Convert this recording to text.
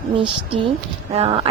মিষ্টি।